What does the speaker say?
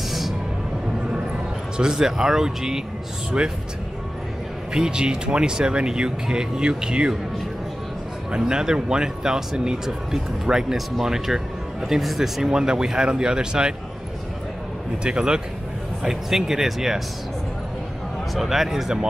So this is the ROG Swift PG27UQ. Another 1000 nits of peak brightness monitor. I think this is the same one that we had on the other side. Let me take a look. I think it is, yes. So that is the